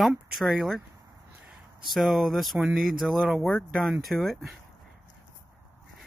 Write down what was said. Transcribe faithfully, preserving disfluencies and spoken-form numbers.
Dump trailer. So this one needs a little work done to it.